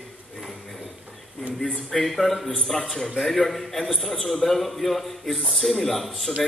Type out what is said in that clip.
In this paper, the structural behavior, and the structural behavior is similar, so that.